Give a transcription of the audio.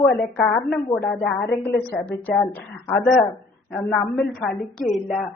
അതുപോലെ കാരണം കൂടാതെ ആരെങ്കിലും ശപിച്ചാൽ അത് നമ്മിൽ ഫലിക്കുകയില്ല.